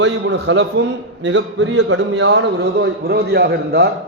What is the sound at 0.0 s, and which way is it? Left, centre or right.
A man's voice, right.